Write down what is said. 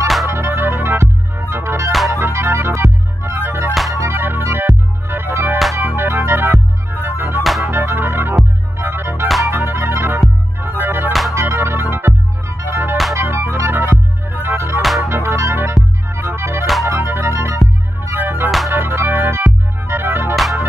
(no speech)